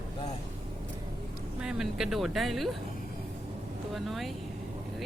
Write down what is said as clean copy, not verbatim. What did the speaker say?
ได้ ไม่มันกระโดดได้หรือ ตัวน้อย